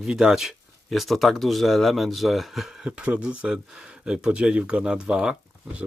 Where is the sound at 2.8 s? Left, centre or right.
Centre.